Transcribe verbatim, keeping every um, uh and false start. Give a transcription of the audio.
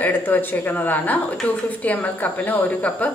എടുത്തു വച്ചേക്കുന്നതാണ്. To fifty M L കപ്പിന് ഒരു കപ്പ്.